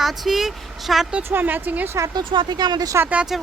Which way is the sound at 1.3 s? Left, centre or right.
Right.